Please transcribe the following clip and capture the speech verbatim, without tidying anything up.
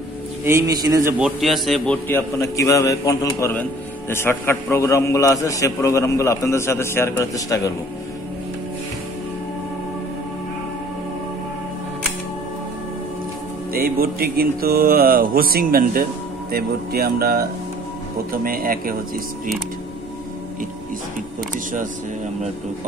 এই মেশিনে যে বোর্ডটি আছে, এই বোর্ডটি আপনারা কিভাবে কন্ট্রোল করবেন, যে শর্টকাট প্রোগ্রামগুলো আছে সে প্রোগ্রামগুলো আপনাদের সাথে শেয়ার করার চেষ্টা করব। এই বোর্ডটি কিন্তু হোসিং ব্যান্ডের। এই বোর্ডটি আমরা প্রথমে একে হচ্ছে স্পিড স্পিড পঁচিশশো আছে, আমরা একটু।